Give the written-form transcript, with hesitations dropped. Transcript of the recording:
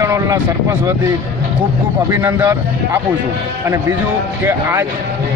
સરપંચ વતી ખૂબ ખૂબ અભિનંદન આપું છું. અને બીજું કે આજ